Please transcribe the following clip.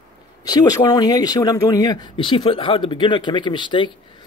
You see what's going on here? You see what I'm doing here? You see how the beginner can make a mistake?